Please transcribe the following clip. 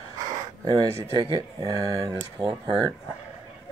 Anyways, you take it and just pull it apart.